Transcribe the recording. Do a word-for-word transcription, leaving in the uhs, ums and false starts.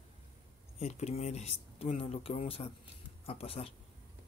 El primer, bueno, lo que vamos a, a pasar.